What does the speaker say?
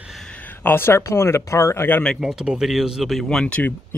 I'll start pulling it apart. I got to make multiple videos. There'll be 1, 2,